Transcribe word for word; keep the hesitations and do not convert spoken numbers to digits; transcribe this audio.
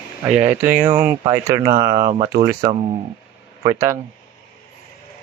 Ayan, ito yung fighter na matulis ang puwetan.